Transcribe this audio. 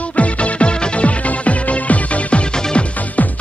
(no speech)